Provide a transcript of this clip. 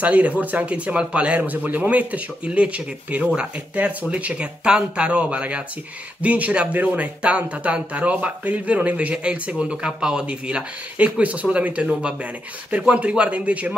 Salire forse anche insieme al Palermo se vogliamo metterci. Il Lecce che per ora è terzo, un Lecce che è tanta roba ragazzi, vincere a Verona è tanta tanta roba, per il Verona invece è il secondo KO di fila e questo assolutamente non va bene. Per quanto riguarda invece